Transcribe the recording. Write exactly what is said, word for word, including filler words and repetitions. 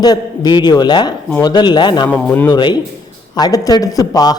இந்த வீடியோவில் முதல்ல நாம் முன்னுரை, அடுத்தடுத்து பாக.